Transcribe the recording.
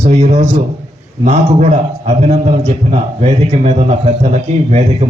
So ఈరోజు నాకు కూడా అభినందనలు చెప్పిన వేదిక మీద ఉన్న పెద్దలకి, వేదిక.